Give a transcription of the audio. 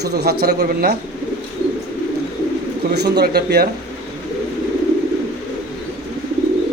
সুযোগ হাতছাড়া করবেন না। খুবই সুন্দর একটা পেয়ার।